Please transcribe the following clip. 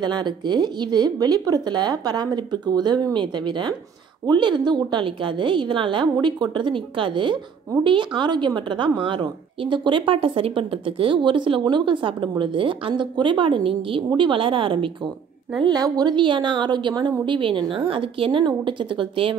இதெல்லாம் இருக்குது. இது வெளிப்புறத்தில் பராமரிப்புக்கு உதவுமே தவிர உள்ளிருந்து ஊட்டம் அளிக்காது. இதனால் முடி கொட்டுறது நிற்காது, முடி ஆரோக்கியமற்றதாக மாறும். இந்த குறைபாட்டை சரி பண்ணுறதுக்கு ஒரு சில உணவுகள் சாப்பிடும் பொழுது அந்த குறைபாடு நீங்கி முடி வளர ஆரம்பிக்கும். நல்ல உறுதியான ஆரோக்கியமான முடி வேணும்னா அதுக்கு என்னென்ன ஊட்டச்சத்துக்கள் தேவை?